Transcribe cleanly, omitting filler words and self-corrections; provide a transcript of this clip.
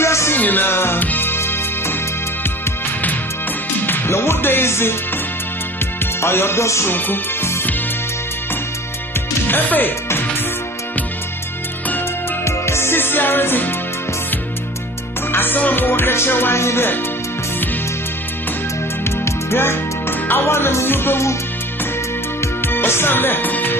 Wiase nyinaa. Na wo dɔ yi dze, ɔyɛ ɔdɔ soronko. Afei, sisiara dze, asɛm a mowɔ ka kyerɛ wo ara nye dɛ, hwɛ, awa na menye wo bewu, osiandɛ.